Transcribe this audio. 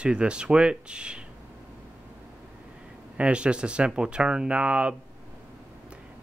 To the switch, and it's just a simple turn knob.